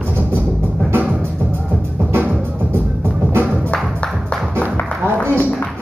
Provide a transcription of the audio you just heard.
Отлично.